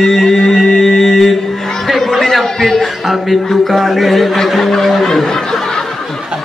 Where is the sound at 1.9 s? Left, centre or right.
Centre.